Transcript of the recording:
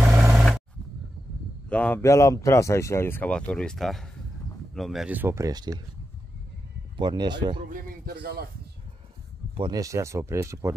Abia l-am tras aici excavatorul ăsta. Nu merge, se oprește. Pornește. Are probleme intergalactice. Pornește, iar se oprește, pornește.